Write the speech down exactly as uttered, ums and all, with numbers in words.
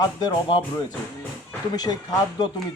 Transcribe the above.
খাদ্যের অভাব রয়েছে, তুমি সেই খাদ্য তুমি।